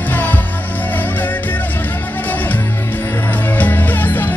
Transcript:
Unoitira zvakanaka.